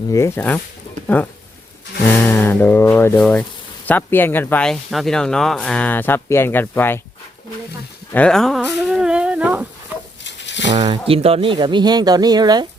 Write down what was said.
ນີ້ເດ້ ເອົາ ເອົາ โดย โดย สับเปลี่ยนกันไปเนาะพี่น้องเนาะ สับเปลี่ยนกันไป ເອົາ ເອົາเนาะ กินตอนนี้ก็มีแฮงตอนนี้แล้วแหละ